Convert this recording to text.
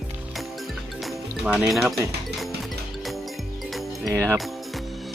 มานี้นะครับนี่ นี่นะครับ